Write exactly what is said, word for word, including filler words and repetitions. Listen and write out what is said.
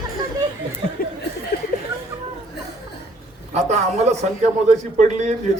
आता आम्हाला संख्या मोजायची पडली.